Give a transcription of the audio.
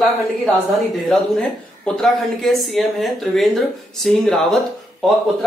उत्तराखंड की राजधानी देहरादून है। उत्तराखंड के सीएम हैं त्रिवेंद्र सिंह रावत और।